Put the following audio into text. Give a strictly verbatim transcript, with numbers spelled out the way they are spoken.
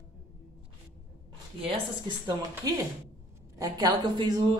E essas que estão aqui, é aquela que eu fiz o